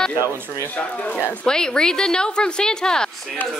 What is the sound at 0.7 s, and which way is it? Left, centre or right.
Speech, left.